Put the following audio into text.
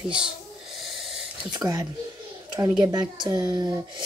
Peace. Subscribe. Trying to get back to.